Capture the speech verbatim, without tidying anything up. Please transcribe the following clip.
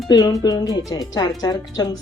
पिळून पिळून घ्यायचे आहे. चार चार चंक्स.